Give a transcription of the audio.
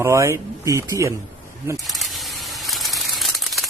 200 bpm นั่น